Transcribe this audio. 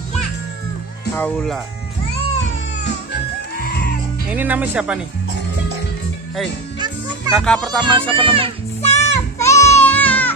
Haula. Ini namanya siapa nih? Hei, kakak pertama siapa namanya? Safia.